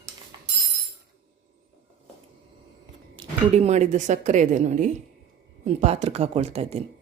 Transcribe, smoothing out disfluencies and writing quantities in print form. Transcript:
ಪುಡಿ ಮಾಡಿದ ಸಕ್ಕರೆ ಇದೆ ನೋಡಿ, ಒಂದು ಪಾತ್ರಕ್ಕೆ ಹಾಕ್ಕೊಳ್ತಾ ಇದ್ದೀನಿ.